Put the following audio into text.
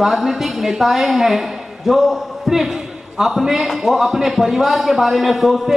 राजनीतिक नेताएं हैं जो सिर्फ अपने और अपने परिवार के बारे में सोचते।